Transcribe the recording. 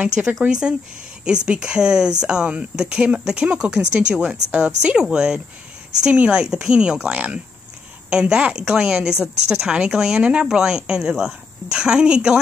Scientific reason is because the chemical constituents of cedarwood stimulate the pineal gland. And that gland is just a tiny gland in our brain, and a tiny